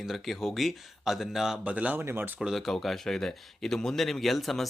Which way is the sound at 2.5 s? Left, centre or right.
Centre.